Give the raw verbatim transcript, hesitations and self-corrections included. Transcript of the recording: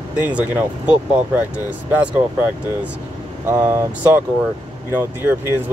things like, you know, football practice, basketball practice, um, soccer, or, you know, the Europeans.